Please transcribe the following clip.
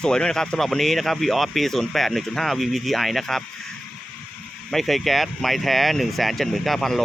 สวยด้วยนะครับสำหรับวันนี้นะครับ Vios ปี 08 1.5 VVTi นะครับ ไม่เคยแก๊สไมล์แท้ 179,000 โล